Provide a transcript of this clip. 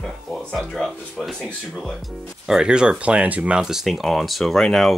Well, it's not drop this, but this thing is super light. All right, here's our plan to mount this thing on. So right now